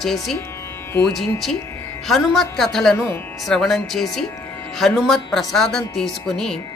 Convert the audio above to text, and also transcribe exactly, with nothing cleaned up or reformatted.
చేసి పూజించి హనుమత్ కథలను శ్రవణం చేసి హనుమత్ ప్రసాదం తీసుకుని.